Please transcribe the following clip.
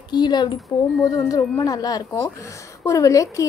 கீழே அப்படி போகும்போது வந்து ரொம்ப நல்லாயிருக்கும். ஒரு வழியாக கீழே.